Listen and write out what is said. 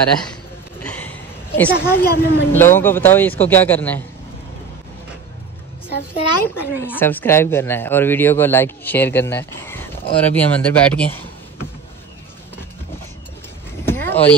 रहा है। इस लोगों को बताओ इसको क्या करना है? सब्सक्राइब करना है, सब्सक्राइब करना है और वीडियो को लाइक शेयर करना है। और अभी हम अंदर बैठ गए और।